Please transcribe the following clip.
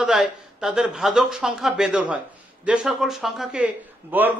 যায় তাদের ভাজক সংখ্যা বেজোড় হয়। যে সকল সংখ্যাকে বর্গ